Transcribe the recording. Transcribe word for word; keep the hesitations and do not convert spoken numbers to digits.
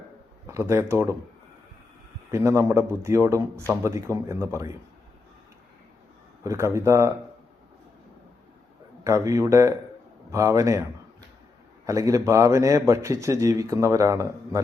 ഹൃദയത്തോടും പിന്നെ നമ്മുടെ ബുദ്ധിയോടും സംവദിക്കും എന്ന് പറയും. ഒരു കവിത കവിയുടെ ഭാവനയാണ്, അല്ലെങ്കിൽ ഭാവനയെ ഭക്ഷിച്ച് ജീവിക്കുന്നവരാണ്.